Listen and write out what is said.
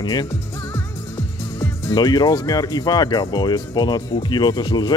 No i rozmiar i waga, bo jest ponad pół kilo też lżej.